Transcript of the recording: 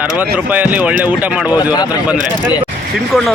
60 ರೂಪಾಯಲ್ಲಿ ಒಳ್ಳೆ ಊಟ ಮಾಡ್ಬೋದು ಇವ್ರ ಹತ್ರಕ್ಕೆ ಬಂದರೆ. ತಿನ್ಕೊಂಡು.